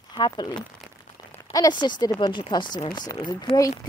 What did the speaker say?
Happily. And assisted a bunch of customers. It was a great